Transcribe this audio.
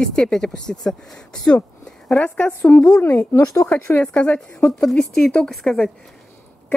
10 опять опуститься. Все. Рассказ сумбурный, но что хочу я сказать, вот подвести итог и сказать.